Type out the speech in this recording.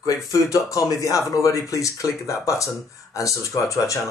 Greatfood.com. If you haven't already, please click that button and subscribe to our channel.